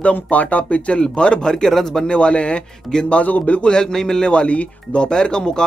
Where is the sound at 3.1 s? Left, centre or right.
Left.